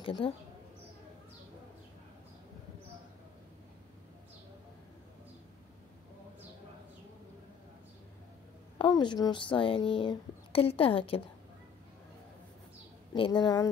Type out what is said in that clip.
كده. أو مش بنصها يعني تلتها كده، لأن أنا عندي.